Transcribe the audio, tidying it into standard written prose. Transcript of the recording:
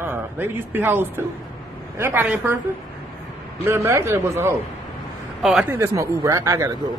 They used to be hoes too. Everybody ain't perfect. Mary Magdalene was a hoe. Oh, I think that's my Uber. I gotta go.